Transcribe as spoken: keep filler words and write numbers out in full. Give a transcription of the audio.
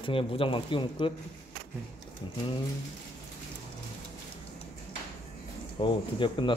등에 무장만 끼우면 끝. 네. 음흠. 어우, 드디어 끝났어.